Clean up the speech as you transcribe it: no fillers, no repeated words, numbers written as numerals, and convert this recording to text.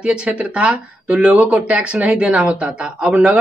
क्षेत्र था तो लोगों को टैक्स नहीं देना होता था। अब नगर।